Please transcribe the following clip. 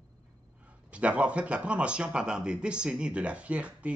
Puis d'avoir fait la promotion pendant des décennies de la fierté.